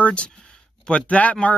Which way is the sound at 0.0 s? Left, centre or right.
Left.